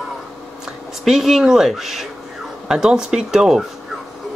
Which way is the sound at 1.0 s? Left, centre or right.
Centre.